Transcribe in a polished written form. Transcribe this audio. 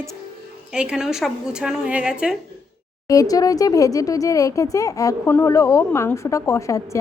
এইখানেও সব গুছানো হয়ে গেছে। এঁচোড় ওই যে ভেজে টুজে রেখেছে, এখন হলো ও মাংসটা কষাচ্ছে।